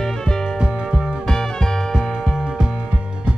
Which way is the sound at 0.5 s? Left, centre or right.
Centre.